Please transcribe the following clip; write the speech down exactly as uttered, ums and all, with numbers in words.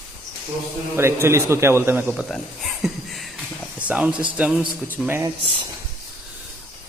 और एक्चुअली इसको क्या बोलते हैं मेरे को पता नहीं। साउंड सिस्टम्स, कुछ मैट्स।